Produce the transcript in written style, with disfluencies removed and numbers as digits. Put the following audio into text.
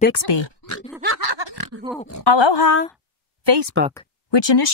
Bixby. Aloha! Facebook, which initially